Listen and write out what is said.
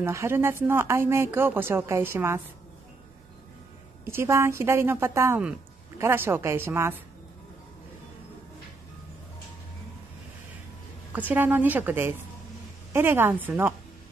の春夏のアイメイクをご紹介します。一番左のパターンから紹介します。こちらの2色です。エレガンスの